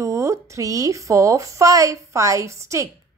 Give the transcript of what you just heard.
2, 3, 4, 5. 5 stick.